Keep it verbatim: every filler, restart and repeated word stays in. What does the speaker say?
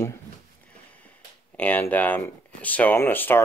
And um, so I'm going to start.